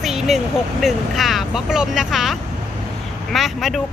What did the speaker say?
4161 ค่ะบล็อกลมนะคะ มาดู